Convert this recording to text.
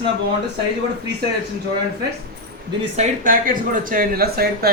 బాగుంటుంది. సైజ్ కూడా free size వచ్చింది చూడండి ఫ్రెండ్స్. దీని సైడ్ ప్యాకెట్స్ కూడా వచ్చాయండి ఇలా సైడ్.